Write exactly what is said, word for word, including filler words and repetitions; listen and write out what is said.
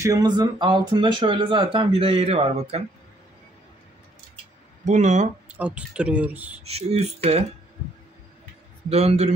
Işığımızın altında şöyle zaten vida yeri var bakın. Bunu Oturtturuyoruz. Şu üste döndürme.